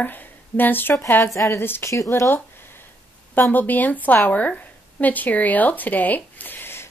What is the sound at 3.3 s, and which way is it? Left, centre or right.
Speech, left.